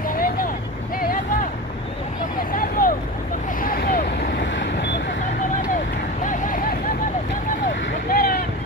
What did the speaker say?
Venga, ¡hey, Alba! ¡Toques algo! ¡Toques algo! ¡Toques algo, vale! ¡Ya, ya, ya, sálvalo, sálvalo! ¡Portera!